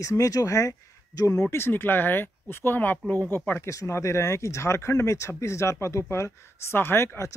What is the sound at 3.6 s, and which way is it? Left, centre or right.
Speech, left.